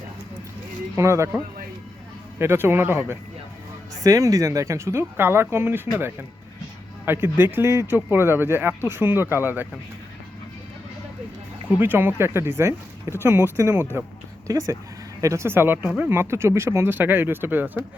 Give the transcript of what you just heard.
ওনারা দেখো, এটা হচ্ছে ওনাটা হবে সেম ডিজাইন দেখেন, শুধু কালার কম্বিনেশনটা দেখেন আর কি, দেখলেই চোখ পড়ে যাবে যে এত সুন্দর কালার দেখেন, খুবই চমৎকার একটা ডিজাইন। এটা হচ্ছে মসলিনের মধ্যে, ঠিক আছে। এটা হচ্ছে সালোয়ারটা হবে মাত্র 2450 টাকা এই ড্রেসটা পেয়ে যাচ্ছেন।